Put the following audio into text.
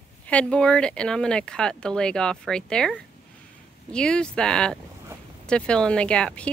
headboard, and I'm gonna cut the leg off right there. Use that to fill in the gap here.